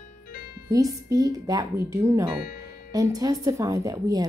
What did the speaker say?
We speak that we do know, and testify that we have